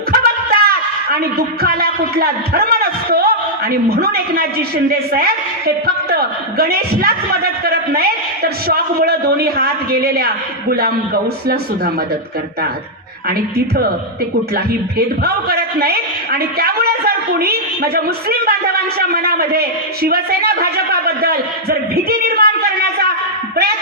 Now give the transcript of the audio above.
बघतात आणि दुःखाला कुठला धर्म नसतो. आणि म्हणून एकनाथजी शिंदे साहेब हे फक्त गणेशलाच मदत करत नाहीत, तर शॉकमुळे दोन्ही हात गेलेल्या गुलाम गौसला सुद्धा मदत करतात आणि तिथं ते कुठलाही भेदभाव करत नाहीत. आणि त्यामुळे जर कुणी माझ्या मुस्लिम बांधवांच्या मनामध्ये शिवसेना भाजपाबद्दल जर भीती निर्माण करण्याचा प्रयत्न